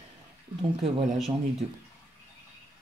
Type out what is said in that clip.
Donc voilà, j'en ai deux.